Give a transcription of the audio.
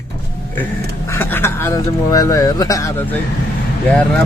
आधा चाहिँ मोबाइलमा हेरेर, आधा चाहिँ हेरेर।